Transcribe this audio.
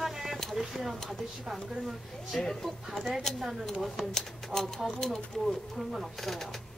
받으시면 받으시고 안 그러면 지금 꼭 받아야 된다는 것은 법은 없고 그런 건 없어요.